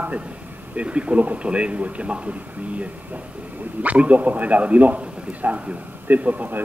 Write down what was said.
E il piccolo Cottolengo è chiamato di qui e di poi dopo pregava di notte, perché i santi tempo per pregare.